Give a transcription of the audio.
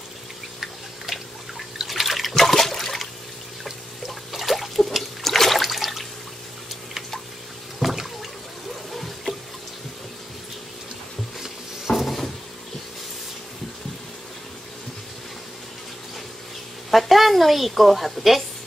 パターンのいい紅白です。